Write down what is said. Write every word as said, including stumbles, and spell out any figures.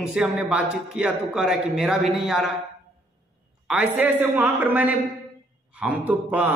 उनसे हमने बातचीत किया तो कह रहा है कि मेरा भी नहीं आ रहा है। ऐसे ऐसे वहां पर मैंने, हम तो।